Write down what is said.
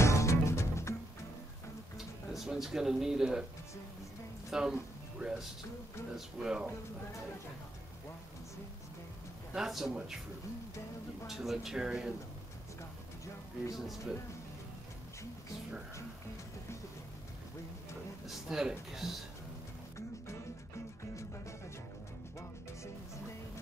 This one's going to need a thumb rest as well, I think. Not so much for utilitarian reasons, but it's for aesthetics.